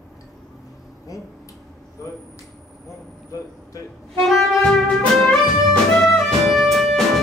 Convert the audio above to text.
1, 2, 1, 2, 3.